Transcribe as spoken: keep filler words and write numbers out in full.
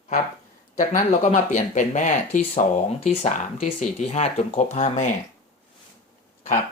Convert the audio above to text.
ครับ จากนั้นเราก็มาเปลี่ยนเป็นแม่ที่ สอง ที่ สาม ที่ สี่ ที่ ห้า จนครบ ห้า แม่ ครับ